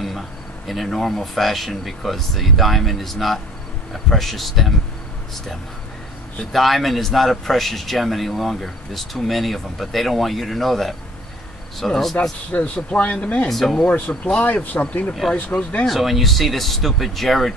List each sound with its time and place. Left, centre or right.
0.7 s a man's voice: centre
6.5 s a man's voice: centre
12.2 s speech: left
13.5 s a man's voice: centre
13.8 s speech: left
15.8 s a man's voice: centre